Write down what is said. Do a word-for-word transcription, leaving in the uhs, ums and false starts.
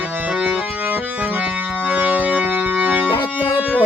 টাকা।